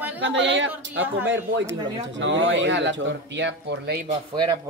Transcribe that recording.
Cuando ya iba a comer voy, dijo la muchacha. No, hija, la tortilla por ley va afuera.